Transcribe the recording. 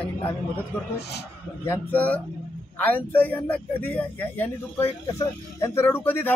सांगितलं आम्ही मदत करतो. यांचं यांना कधी यांनी दुःख कसं यांचं रडू कधी.